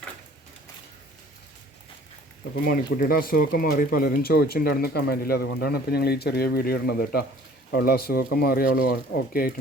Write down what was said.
അപ്പോൾ മണിക്കുട്ടിയുടെ അസുഖമൊക്കെ മാറി. പലരും ചോദിച്ചിട്ടുണ്ടായിരുന്നു കമൻറ്റിൽ. അതുകൊണ്ടാണ് ഇപ്പോൾ ഞങ്ങൾ ഈ ചെറിയ വീഡിയോ ഇടുന്നത് കേട്ടോ. അവളുടെ അസുഖമൊക്കെ മാറി, അവൾ ഓക്കെ ആയിട്ടുണ്ട്.